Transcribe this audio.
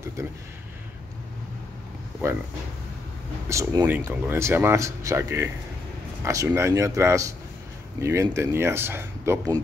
Bueno, es una incongruencia más, ya que hace un año atrás, ni bien tenías 2.